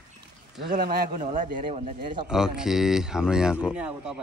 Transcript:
जसलाई माया गर्नु होला धेरैभन्दा धेरै। ओके, हाम्रो यहाँको। अब।